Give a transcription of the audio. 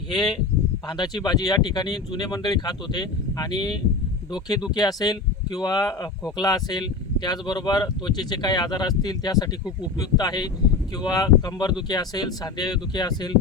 हे फांदाची भाजी या ठिकाणी जुने मंडळी खात होते आणि डोकेदुखी असेल किंवा खोकला असेल, त्याचबरोबर त्वचेचे काही आजार असतील त्यासाठी खूप उपयुक्त आहे किंवा कंबरदुखी असेल, सांधेदुखी असेल.